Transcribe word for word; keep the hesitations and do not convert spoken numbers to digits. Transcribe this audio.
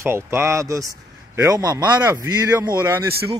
Asfaltadas. É uma maravilha morar nesse lugar.